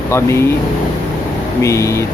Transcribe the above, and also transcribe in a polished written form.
ตอนนี้ มี